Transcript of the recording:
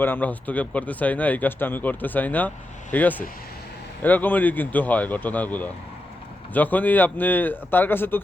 আমরা হস্তক্ষেপ করতে চাই না, এই কাজটা আমি করতে চাই না, ঠিক আছে? এরকমেরই কিন্তু হয় ঘটনাগুলো। যখনই আপনি তার কাছে তো।